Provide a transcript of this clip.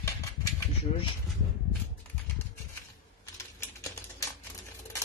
جوج.